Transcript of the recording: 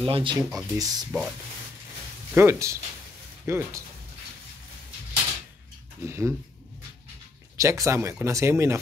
Launching of this board. Good. Good. Check somewhere. Kuna sehemu ina.